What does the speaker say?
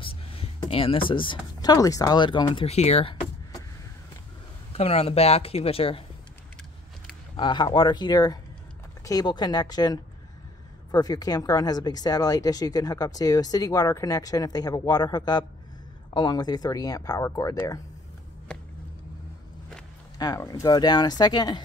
And this is totally solid going through here. Coming around the back, you've got your hot water heater, cable connection for if your campground has a big satellite dish you can hook up to, city water connection if they have a water hookup, along with your 30 amp power cord there. All right, we're gonna go down a second.